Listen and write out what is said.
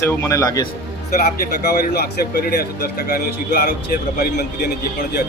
એવું મને લાગે છે. સર, આપ જે ટકાવારીનો આક્ષેપ કરી રહ્યા છો 10 ટકાનો, સીધો આરોપ છે પ્રભારી મંત્રી અને જે પણ જે.